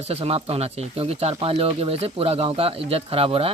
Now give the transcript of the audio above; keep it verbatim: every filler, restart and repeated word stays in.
से समाप्त होना चाहिए, क्योंकि चार पांच लोगों की वजह से पूरा गांव का इज्जत खराब हो रहा है।